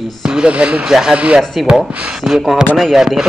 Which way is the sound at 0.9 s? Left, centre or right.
Centre.